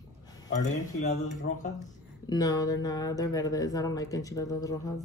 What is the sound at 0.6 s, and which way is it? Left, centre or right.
Speech, left.